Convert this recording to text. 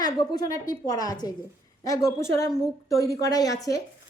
আর গোপুসোনার টিপ পরা আছে, এই যে গোপুসোনার মুখ তৈরি করাই আছে।